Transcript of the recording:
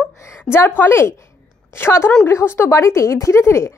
যার ফলে সাধারণ গৃহস্থ বাড়িতেই ধীরে ধীরে।